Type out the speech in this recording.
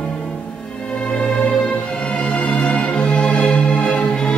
(no speech)